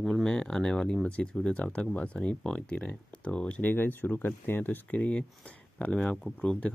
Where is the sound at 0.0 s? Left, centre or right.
Centre.